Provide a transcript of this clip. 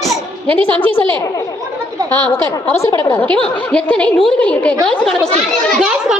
எந்திரி சம்சி சொல்லு. உட்கார், அவசரப்படக்கூடாது, ஓகேவா? எத்தனை நூறுகள் இருக்கு? கேர்ள்ஸ்க்கான கொஸ்டின், கேர்ள்ஸ்க்கான.